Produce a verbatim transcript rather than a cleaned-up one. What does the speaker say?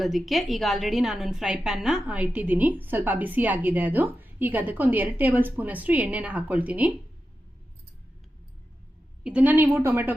ಅದಕ್ಕೆ ಈಗ ಆಲ್ರೆಡಿ ನಾನೊಂದು ಫ್ರೈ ಪ್ಯಾನ್ನ ಇಟ್ಟಿದ್ದೀನಿ, ಸ್ವಲ್ಪ ಬಿಸಿ ಆಗಿದೆ ಅದು. ಈಗ ಅದಕ್ಕೆ ಒಂದು ಎರಡು ಟೇಬಲ್ ಸ್ಪೂನಷ್ಟು ಎಣ್ಣೆನ ಹಾಕ್ಕೊಳ್ತೀನಿ. ಇದನ್ನು ನೀವು ಟೊಮೆಟೊ.